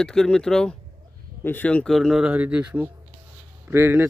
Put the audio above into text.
शेतकरी मित्रांनो, मी शंकर नरहरी देशमुख, प्रेरणेचा.